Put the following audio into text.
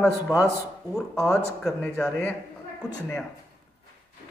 मैं सुभाष और आज करने जा रहे हैं कुछ नया।